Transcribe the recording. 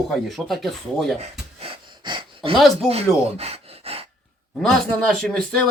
Є, що таке соя. У нас був льон. У нас на нашій місцевості.